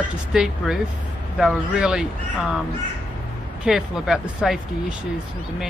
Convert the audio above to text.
Such a steep roof, they were really careful about the safety issues for the men.